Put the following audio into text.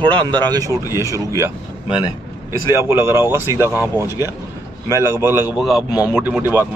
थोड़ा अंदर आके शूट ये शुरू किया मैंने, इसलिए आपको लग रहा होगा सीधा कहाँ पहुँच गया मैं। लगभग आप मोटी मोटी बात।